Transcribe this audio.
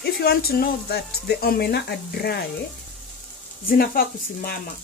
If you want to know that the omena are dry, zinafaa kusimama.